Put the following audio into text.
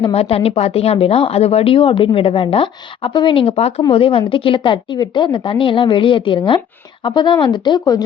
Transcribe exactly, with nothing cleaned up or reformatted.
இந்த மாதிரி தண்ணி பார்த்தீங்க அப்படின்னா அது வடியும் அப்படின்னு விட வேண்டாம். அப்போவே நீங்கள் பார்க்கும்போதே வந்துட்டு கீழே தட்டி விட்டு அந்த தண்ணியெல்லாம் வெளியேற்றிருங்க. அப்போ தான் வந்துட்டு கொஞ்சம்.